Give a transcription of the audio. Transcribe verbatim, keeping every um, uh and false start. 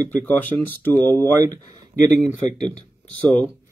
Precautions to avoid getting infected. So.